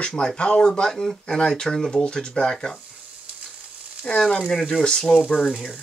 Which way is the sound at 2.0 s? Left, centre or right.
Left.